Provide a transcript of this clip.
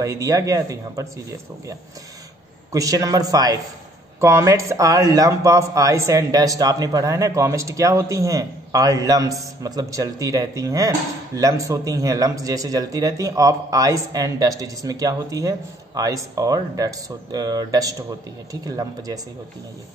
वही दिया गया है, तो यहाँ पर सीरियस हो गया। Question number 5, comets are lump of ice and dust. आपने पढ़ा है ना, कॉमेट्स क्या होती हैं? Are lumps, मतलब जलती रहती हैं, लम्प्स होती हैं, लम्प्स जैसे जलती रहती हैं, of ice and dust, जिसमें क्या होती है? आइस और डस्ट होती है, ठीक है, लम्प जैसी होती है ये।